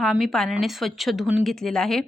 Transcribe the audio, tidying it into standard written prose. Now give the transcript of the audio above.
हा मी पाण्याने स्वच्छ धुवून घेतलेला आहे.